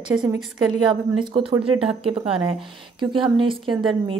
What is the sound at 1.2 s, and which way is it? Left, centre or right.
Speech, right.